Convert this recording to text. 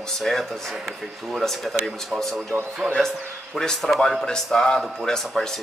Concetas, a Prefeitura, a Secretaria Municipal de Saúde de Alta Floresta, por esse trabalho prestado, por essa parceria.